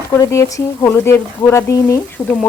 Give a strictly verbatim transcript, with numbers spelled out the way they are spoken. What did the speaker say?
করে দিয়েছি, হলুদের গুঁড়া দিইনি, শুধু।